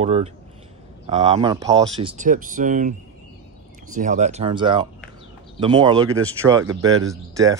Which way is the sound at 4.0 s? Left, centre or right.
Centre.